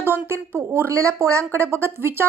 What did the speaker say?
2-3 उरलेल्या पोळ्यांकडे बघत विचार.